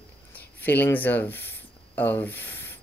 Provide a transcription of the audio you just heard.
Feelings of